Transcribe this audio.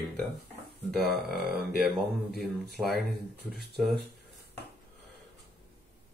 Hè. Dat die man die ontslagen is in het toeristenhuis.